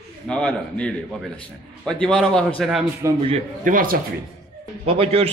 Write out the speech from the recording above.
Nə var, nə eləyir, bax beləsinə. Bax divara baxırsan, həmin sudan bu divar çatmayır. Baba gör.